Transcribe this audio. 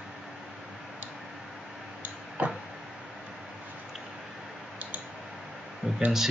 You can see.